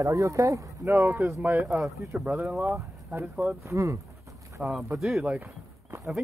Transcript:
Are you okay? No, because my future brother-in-law had his clubs. But dude, like, I think.